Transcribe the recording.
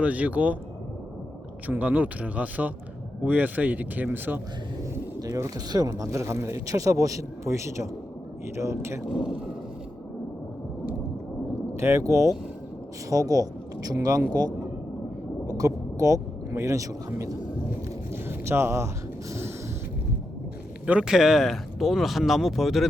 떨어지고 중간으로 들어가서 위에서 이렇게 하면서 이제 이렇게 수형을 만들어 갑니다. 이 철사 보이시죠? 이렇게 대곡, 소곡, 중간곡, 뭐 급곡 뭐 이런 식으로 갑니다. 자, 이렇게 또 오늘 한 나무 보여드렸.